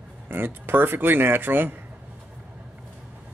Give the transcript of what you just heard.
It's perfectly natural.